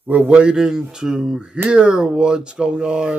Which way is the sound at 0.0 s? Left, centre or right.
Right.